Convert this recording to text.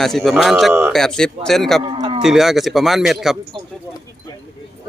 สิประมาณจัก 80 เซนครับ ที่เหลือก็สิประมาณเมตรครับ